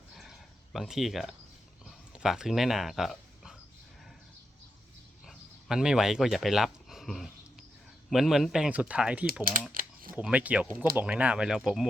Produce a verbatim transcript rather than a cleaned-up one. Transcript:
บางที่ก็ ฝากถึงนายหน้าก็ มันไม่ไหวก็อย่าไปรับ เหมือนเหมือนแปลงสุดท้ายที่ผม ผมไม่เกี่ยวผมก็บอกในหน้าไว้แล้วผม